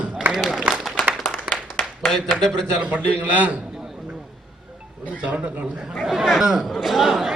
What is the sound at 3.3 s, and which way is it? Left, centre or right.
Speech, right.